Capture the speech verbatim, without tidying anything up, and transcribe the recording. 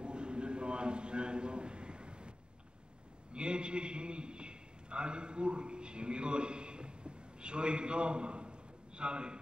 Dyplomatycznego. Nie cieśnijcie ani kurczcie miłości w swoich domach samych.